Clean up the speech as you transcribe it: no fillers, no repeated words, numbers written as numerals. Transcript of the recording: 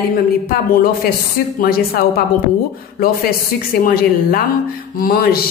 Li menm li pa bon lè w fè sik, manje sa yo pa bon pou ou. Lè w fè sik, se manje lam, manje.